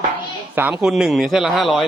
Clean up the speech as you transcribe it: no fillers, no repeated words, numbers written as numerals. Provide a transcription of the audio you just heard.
3 คูณ 1นี่เส้นละ500